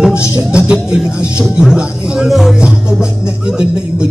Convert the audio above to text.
Amen. I show you who I am. Father, right now in the name of